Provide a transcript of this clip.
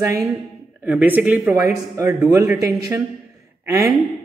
Design basically provides a dual retention and